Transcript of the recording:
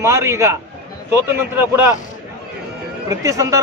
ಸುಮಾರು ಈಗ ಸೋತ ನಂತರ ಕೂಡ ಪ್ರತಿ ಸಂದರ್ಭ.